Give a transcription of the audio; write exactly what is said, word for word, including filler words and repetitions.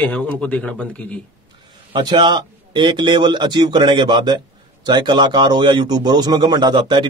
हैं उनको देखना बंद कीजिए। अच्छा, एक लेवल अचीव करने के बाद चाहे कलाकार हो या यूट्यूबर हो, उसमें घमंड आ जाता है।